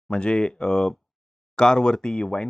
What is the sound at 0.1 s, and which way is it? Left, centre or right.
Speech, left.